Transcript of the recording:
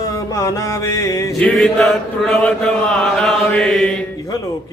मानावे. जीवित तृणवत मानावे. इहलोकी.